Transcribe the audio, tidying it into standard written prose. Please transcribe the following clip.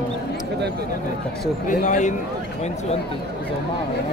Tak chu. Rinaiin vawiin chu an tih zawm a.